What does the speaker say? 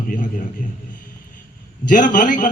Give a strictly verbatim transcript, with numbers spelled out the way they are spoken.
યાદ રાખે. જ્યારે માલિક.